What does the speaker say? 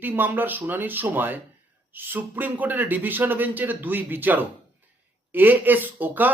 মামলার শুনানির সময় সুপ্রিম কোর্টের ডিভিশন বেঞ্চের দুই বিচারক এ.এস. ওকা।